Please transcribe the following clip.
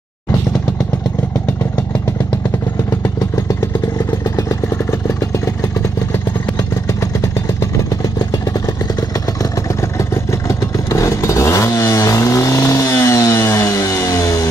(no speech)